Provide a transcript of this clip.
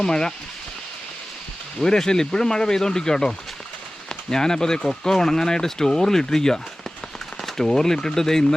മഴ ഒരു രക്ഷയില്ല, ഇപ്പോഴും മഴ പെയ്തുകൊണ്ടിരിക്കുക കേട്ടോ. ഞാനപ്പോൾ ദേ കൊക്കോ ഉണങ്ങാനായിട്ട് സ്റ്റോറിലിട്ടിരിക്കുക. സ്റ്റോറിലിട്ടിട്ട് ദേ.